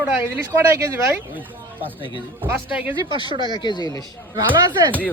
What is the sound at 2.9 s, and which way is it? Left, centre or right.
Speech, right.